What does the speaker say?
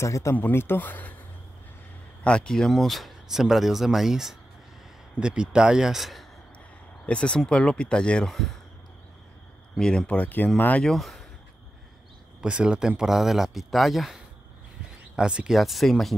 Paisaje tan bonito. Aquí vemos sembradíos de maíz, de pitayas. Este es un pueblo pitayero. Miren, por aquí en mayo, pues es la temporada de la pitaya. Así que ya se imaginan.